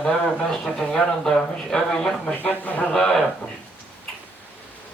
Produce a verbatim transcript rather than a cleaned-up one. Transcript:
Evi mescidin yanındaymış, evi yıkmış gitmiş uzağa yapmış.